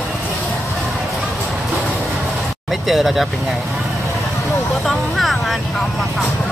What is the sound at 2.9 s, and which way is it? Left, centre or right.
Speech, centre.